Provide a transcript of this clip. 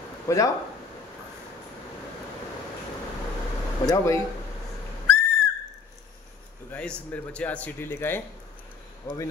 बजाओ बजाओ भाई। तो गाइस मेरे बच्चे आज सीटी लेकर आए और अभी।